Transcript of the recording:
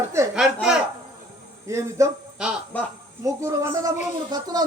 కడితే ఏమిద్దాం? ముగ్గురు వందదమ్ములు మూడు కత్తులు.